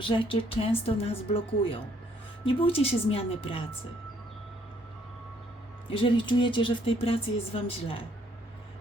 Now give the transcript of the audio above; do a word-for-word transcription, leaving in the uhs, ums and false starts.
Rzeczy często nas blokują. Nie bójcie się zmiany pracy. Jeżeli czujecie, że w tej pracy jest wam źle,